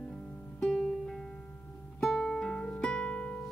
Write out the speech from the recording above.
(no speech)